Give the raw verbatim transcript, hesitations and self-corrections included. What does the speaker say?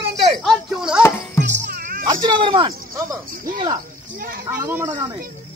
அர்ஜுனா அர்ஜுன பெருமான். ஆமா. நீங்களா? நான் நம்ப மாட்டேன்.